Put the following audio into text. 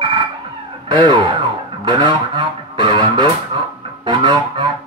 Bueno, probando. 1.